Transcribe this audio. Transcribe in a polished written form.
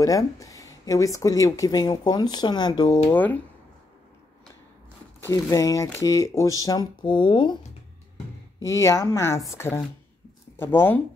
Eu escolhi o que vem o condicionador, que vem aqui o shampoo e a máscara, tá bom?